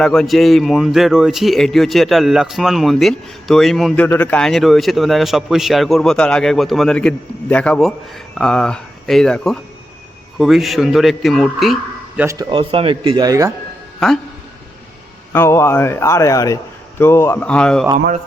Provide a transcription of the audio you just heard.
এখন যে মন্দিরে রয়েছি এটি হচ্ছে একটা লক্ষ্মণ মন্দির। তো এই মন্দিরটার কাহিনী রয়েছে, তোমাদেরকে সব কিছু শেয়ার করবো। তার আগে একবার তোমাদেরকে দেখাবো। এই দেখো, খুবই সুন্দর একটি মূর্তি, জাস্ট অসাম একটি জায়গা। হ্যাঁ, ও আরে আরে তো আমার।